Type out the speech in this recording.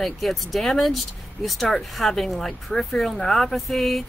It gets damaged, you start having like peripheral neuropathy.